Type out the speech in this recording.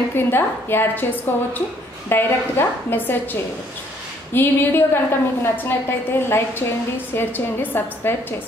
కింద యాడ్ చేసుకోవచ్చు, డైరెక్ట్గా మెసేజ్ చేయవచ్చు. ఈ వీడియో కనుక మీకు నచ్చినట్టయితే లైక్ చేయండి, షేర్ చేయండి, సబ్స్క్రైబ్ చేసుకోండి.